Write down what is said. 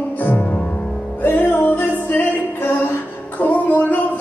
Veo de cerca cómo lo.